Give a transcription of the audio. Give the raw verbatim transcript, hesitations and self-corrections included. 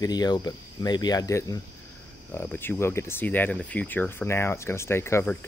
Video, but maybe I didn't. Uh, but you will get to see that in the future. For now, it's gonna stay covered.